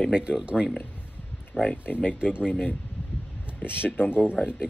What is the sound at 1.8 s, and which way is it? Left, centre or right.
Speech, left.